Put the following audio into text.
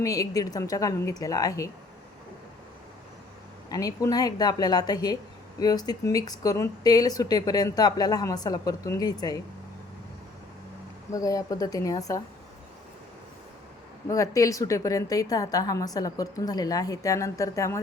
मी 1-1.5 चमचा घालून घेतलेला आहे. आणि पुन्हा एकदा आपल्याला आता हे व्यवस्थित मिक्स करून तेल सुटेपर्यंत आपल्याला हा मसाला परतून घ्यायचा आहे. बघा या पद्धतीने असा बघा तेल सुटेपर्यंत इथं आता हा मसाला परतून झालेला आहे. त्यानंतर त्यामध्ये